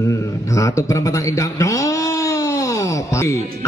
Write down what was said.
Satu penempatan indah. No.